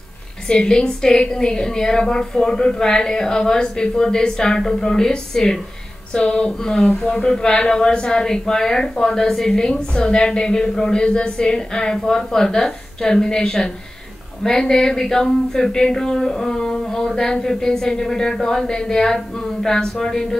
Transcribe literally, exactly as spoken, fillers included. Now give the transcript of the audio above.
Seedlings take near about four to twelve hours before they start to produce seed. So um, four to twelve hours are required for the seedlings so that they will produce the seed and for further germination. When they become fifteen to um, more than fifteen centimeter tall, then they are um, transferred into